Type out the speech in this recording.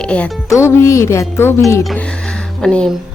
এত ভিড়, এত ভিড়, মানে।